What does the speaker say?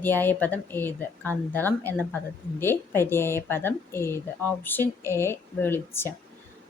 പര്യായപദം ഏത്? കന്തളം എന്ന പദത്തിന്റെ പര്യായപദം ഏത്? ഓപ്ഷൻ എ വെളിച്ചം.